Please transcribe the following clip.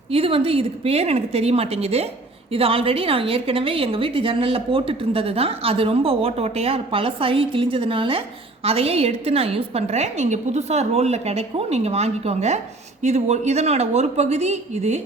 இது வந்து இதுக்கு பேர் எனக்கு தெரிய மாட்டேங்குது. இது ஆல்ரெடி நான் ஏற்கனவே எங்கள் வீட்டு ஜன்னலில் போட்டுட்டு இருந்தது தான். அது ரொம்ப ஓட்ட ஓட்டையாக பழசாகி கிழிஞ்சதுனால அதையே எடுத்து நான் யூஸ் பண்ணுறேன். நீங்கள் புதுசாக ரோலில் கிடைக்கும், நீங்கள் வாங்கிக்கோங்க. இதனோட ஒரு பகுதி இது.